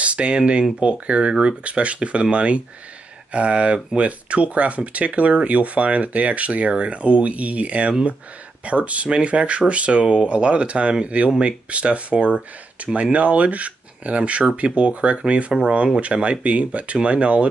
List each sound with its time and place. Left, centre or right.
0.0 s speech: right